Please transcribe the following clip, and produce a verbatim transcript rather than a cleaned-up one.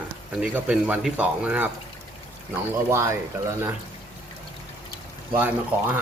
อันนี้ก็เป็นวันที่สองนะครับ น้องก็ไหว้กันแล้วนะ ไหว้มาขออาหาร